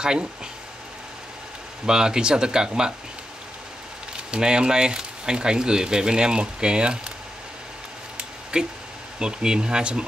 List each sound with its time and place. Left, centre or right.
1.9 s speech: centre
4.3 s speech: right
8.5 s speech: right